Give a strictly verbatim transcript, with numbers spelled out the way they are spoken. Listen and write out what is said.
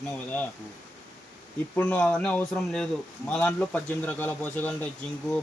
కదా, ఇప్పుడు నువ్వు అవన్నీ అవసరం లేదు. మా దాంట్లో పద్దెనిమిది రకాల పోషకాలు ఉంటాయి. జింకు.